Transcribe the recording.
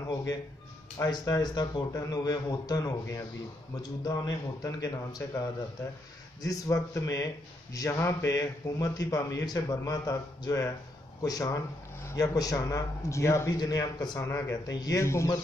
हो गए, आहिस्ता आहिस्ता खोटन हुए, होतन हो गए। अभी मौजूदा उन्हें होतन के नाम से कहा जाता है। जिस वक्त में यहाँ पे हुकूमत थी पामीर से बर्मा तक जो है कुशान या कुशाना या अभी जिन्हें हम कसाना कहते हैं, ये हुकूमत।